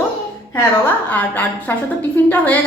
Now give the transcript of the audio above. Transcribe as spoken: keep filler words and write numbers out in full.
হ্যাঁ বাবা, আর আর শাশ্বত টিফিনটা হয়ে।